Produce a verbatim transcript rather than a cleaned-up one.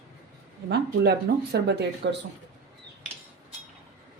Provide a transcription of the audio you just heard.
એમાં ગુલાબનું શરબત એડ કરશું.